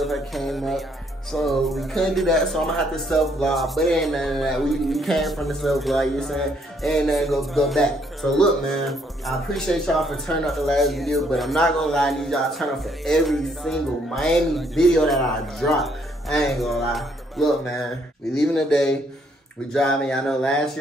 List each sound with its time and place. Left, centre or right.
0.0 s speech: centre